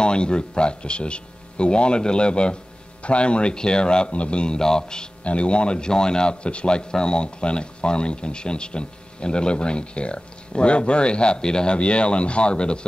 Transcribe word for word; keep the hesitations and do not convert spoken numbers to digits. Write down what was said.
Join group practices, who want to deliver primary care out in the boondocks, and who want to join outfits like Fairmont Clinic, Farmington, Shinnston in delivering care. Well, We're very happy to have Yale and Harvard.